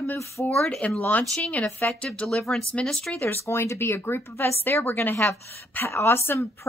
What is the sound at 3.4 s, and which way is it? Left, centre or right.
A woman's voice, left.